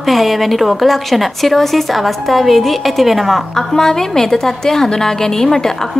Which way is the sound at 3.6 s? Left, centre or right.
Centre.